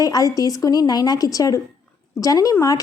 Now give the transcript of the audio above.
అది తీసుకుని నైనాకిచ్చాడు. జనని.